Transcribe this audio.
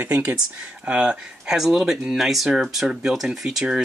I think it's has a little bit nicer sort of built-in features.